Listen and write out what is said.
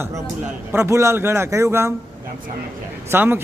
પ્રભુલાલ ગળા. કયું ગામ? સામખિયાળી.